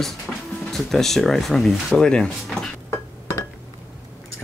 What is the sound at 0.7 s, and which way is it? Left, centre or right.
Speech, centre.